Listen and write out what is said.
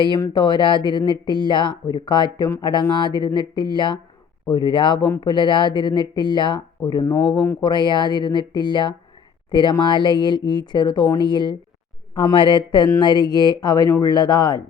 മഴയും തോരാതിരുന്നിട്ടില്ല, ഒരു കാറ്റും അടങ്ങാതിരുന്നിട്ടില്ല, ഒരു രാവും പുലരാതിരുന്നിട്ടില്ല, ഒരു നോവും കുറയാതിരുന്നിട്ടില്ല. തിരമാലയിൽ ഈ ചെറുതോണിയിൽ അമരത്തെന്നരികെ അവനുള്ളതാൽ.